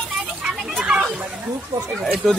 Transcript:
একটু।